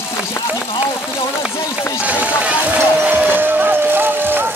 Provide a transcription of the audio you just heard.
Achim Haug mit der 160, Christoph Geiser.